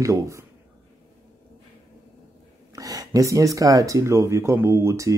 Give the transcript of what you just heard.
Indlovu. Ngesinye isikhathi indlovu ikhomba ukuthi.